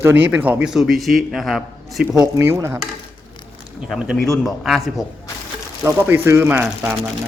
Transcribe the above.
ตัวนี้เป็นของ Mitsubishi นะครับ 16 นิ้วนะครับ นี่ครับมันจะมีรุ่นบอก R16 เราก็ไปซื้อมาตามนั้นนะ